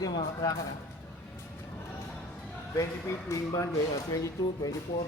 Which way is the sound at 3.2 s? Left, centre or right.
Left.